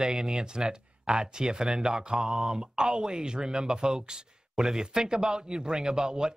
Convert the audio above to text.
Day on the internet at TFNN.com. Always remember, folks, whatever you think about, you bring about.